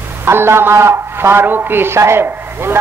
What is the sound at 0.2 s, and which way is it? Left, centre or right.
A man's voice, right.